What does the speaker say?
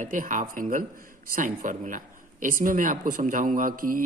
थे half angle sine formula. इसमें मैं आपको समझाऊंगा कि